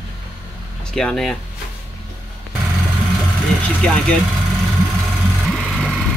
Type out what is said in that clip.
She's going now. Yeah, she's going good.